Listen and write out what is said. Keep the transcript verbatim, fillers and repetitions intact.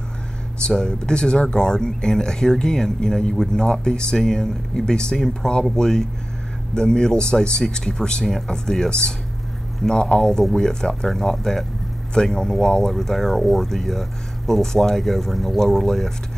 So, but this is our garden, and here again, you know, you would not be seeing, you'd be seeing probably the middle, say sixty percent of this, not all the width out there, not that thing on the wall over there or the uh, little flag over in the lower left.